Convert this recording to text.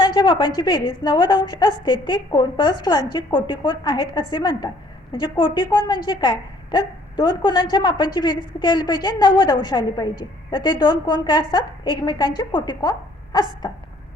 कोनांच्या मापांची बेरीज 90 अंश असते ते कोन परस्परांचे कोटिकोन आहेत असे म्हणतात. म्हणजे कोटिकोन म्हणजे काय, तर दोन कोनांच्या मापांची बेरीज किती आली पाहिजे? 90 अंश आली पाहिजे. तर ते दोन कोन काय असतात? एकमेकांचे कोटिकोन असतात.